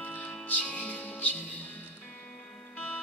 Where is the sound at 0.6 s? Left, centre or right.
Left.